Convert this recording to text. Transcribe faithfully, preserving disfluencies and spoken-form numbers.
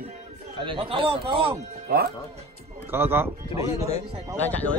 Có cáu không? Cáu không? Có. Có có. Cứ để như thế. Đang chạy rồi.